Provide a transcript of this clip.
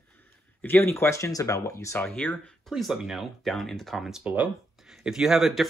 If you have any questions about what you saw here, please let me know down in the comments below. If you have a different